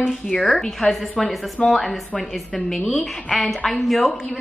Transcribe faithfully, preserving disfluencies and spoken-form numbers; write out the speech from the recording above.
Here, because this one is the small and this one is the mini. And I know even